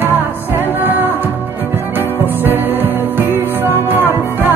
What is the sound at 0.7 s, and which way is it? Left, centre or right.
Music, right.